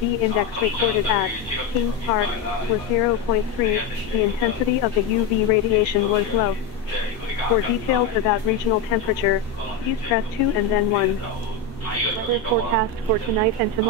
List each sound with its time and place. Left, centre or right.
0.0 s speech: left
12.3 s speech: right